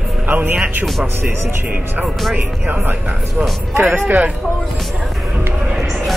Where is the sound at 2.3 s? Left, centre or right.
Right.